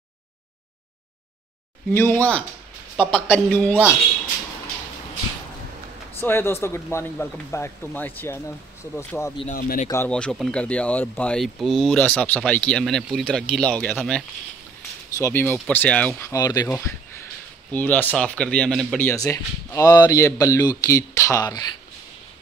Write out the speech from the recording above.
न्यूआ पापा का न्यूआ। सो है दोस्तों, good morning, welcome back to my channel. So दोस्तों अभी ना मैंने car wash open कर दिया और भाई पूरा साफ़ सफाई किया मैंने, पूरी तरह गीला हो गया था मैं। सो अभी मैं ऊपर से आया हूँ और देखो पूरा साफ़ कर दिया मैंने बढ़िया से। और ये बल्लू की थार।